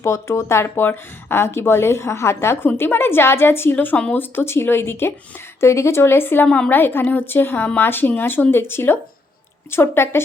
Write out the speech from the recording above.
পত্র, তারপর কি বলে হাতা খুন্তি, মানে যা যা ছিল সমস্ত ছিল এইদিকে। তো এইদিকে চলে এসেছিলাম আমরা। এখানে হচ্ছে মা সিংহাসন দেখছিল, ছোট্ট একটা।